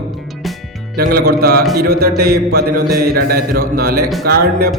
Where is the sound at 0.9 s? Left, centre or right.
Right.